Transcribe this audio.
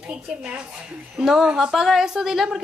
No, apaga eso, dile, porque